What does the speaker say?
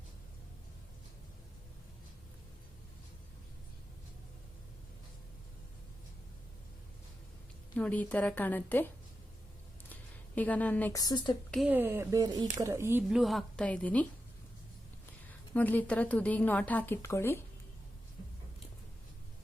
ನೋಡಿ, ಈ ಥರ ಕಾಣುತ್ತೆ. ಈಗ ನಾನು ನೆಕ್ಸ್ಟ್ ಸ್ಟೆಪ್ಗೆ ಬೇರೆ ಈ ಥರ ಈ ಬ್ಲೂ ಹಾಕ್ತಾ ಇದ್ದೀನಿ. ಮೊದಲು ಈ ಥರ ತುದಿಗೆ ನಾಟ್ ಹಾಕಿಟ್ಕೊಳ್ಳಿ.